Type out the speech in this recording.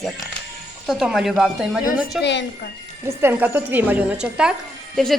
Хто то малював той малюночок? Христинка. Христинка, то твій малюночок, так? Ти вже